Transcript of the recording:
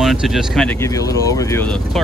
Wanted to just kind of give you a little overview of the